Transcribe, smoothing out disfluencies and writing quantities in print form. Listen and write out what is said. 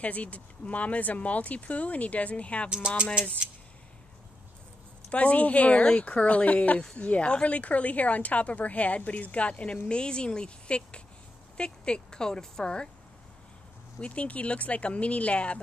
Because Mama's a Maltipoo and he doesn't have Mama's fuzzy hair. Overly curly, yeah. Overly curly hair on top of her head, but he's got an amazingly thick, thick, thick coat of fur. We think he looks like a mini lab.